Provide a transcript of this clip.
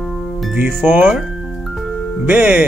B for bear.